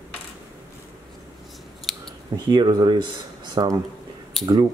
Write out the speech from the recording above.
And here there is some glue.